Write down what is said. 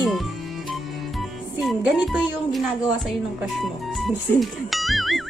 Sin. Ganito yung ginagawa sa'yo ng crush mo. Sinisin ka.